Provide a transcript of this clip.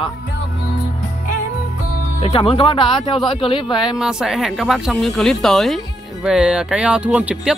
Thì cảm ơn các bác đã theo dõi clip và em sẽ hẹn các bác trong những clip tới về cái thu âm trực tiếp.